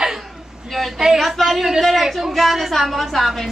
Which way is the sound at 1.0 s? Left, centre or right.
Centre.